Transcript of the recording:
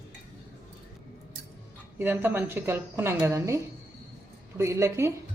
ఇదంతా మంచిగా కలుపుకున్నాం కదండి. ఇప్పుడు ఇళ్ళకి.